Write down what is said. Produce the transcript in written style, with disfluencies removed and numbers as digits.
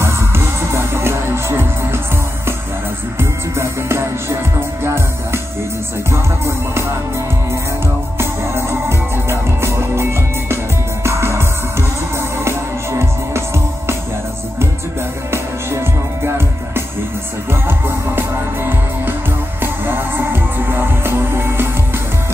Разлюблю тебя, когда исчезнет снова. Я разлюблю тебя, когда исчезну города. И не сойдет огонь во храме. Я разлюблю тебя, походу, уже никогда. Я разлюблю тебя, когда исчезнет снова. Я разлюблю тебя, когда исчезну города. И не сойдет огонь во храме. Я разлюблю тебя, походу, уже никогда.